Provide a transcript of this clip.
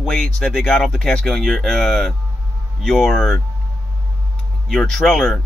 Weights that they got off the cash scale in your trailer.